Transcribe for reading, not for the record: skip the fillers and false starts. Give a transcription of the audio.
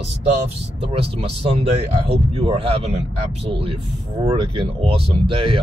Stuffs the rest of my Sunday. I hope you are having an absolutely freaking awesome day.